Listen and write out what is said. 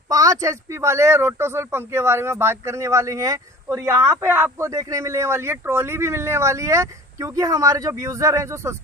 5 HP वाले रोटोसोल pump के बारे में बात करने वाले हैं। और यहाँ पे आपको देखने मिलने वाली है ट्रॉली भी मिलने वाली है, क्योंकि हमारे जो यूजर हैं, जो